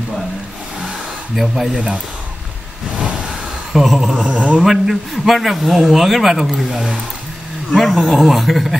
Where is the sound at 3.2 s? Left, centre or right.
Centre.